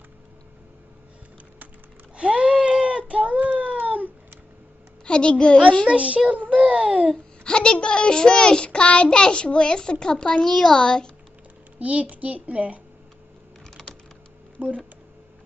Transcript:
He, tamam. Hadi görüşürüz. Anlaşıldı. Hadi görüşürüz kardeş. Burası kapanıyor. Yiğit, gitme.